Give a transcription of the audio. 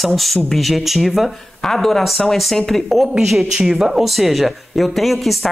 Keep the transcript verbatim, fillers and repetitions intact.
Subjetiva, a adoração é sempre objetiva, ou seja, eu tenho que estar